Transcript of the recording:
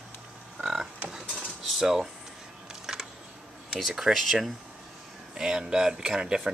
So he's a Christian, and it'd be kind of different.